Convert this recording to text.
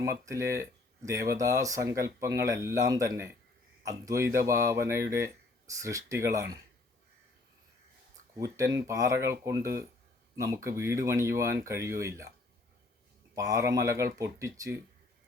ധർമ്മത്തിലെ ദേവതാസങ്കല്പങ്ങളെല്ലാം തന്നെ അദ്വൈത ഭാവനയുടെ സൃഷ്ടികളാണ്. കൂറ്റൻ പാറകൾ കൊണ്ട് നമുക്ക് വീട് പണിയുവാൻ കഴിയുകയില്ല. പാറമലകൾ പൊട്ടിച്ച്.